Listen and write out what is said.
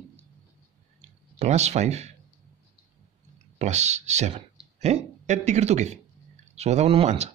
plus 5 plus 7. E? Add-taki iratou kece. So cava nomu answer?